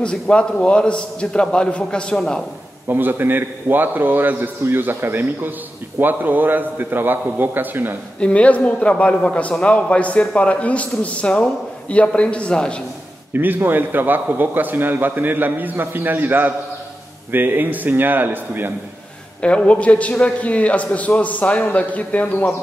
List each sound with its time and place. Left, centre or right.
0.0 s a man's voice: centre
2.9 s a man's voice: right
8.2 s a man's voice: centre
13.3 s a man's voice: right
19.4 s a man's voice: centre